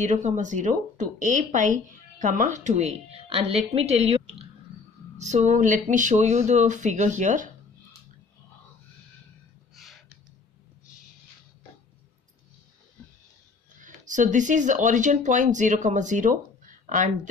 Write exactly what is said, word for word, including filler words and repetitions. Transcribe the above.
zero comma zero to a pi comma two a. And let me tell you, so let me show you the figure here. So this is the origin point zero comma zero, and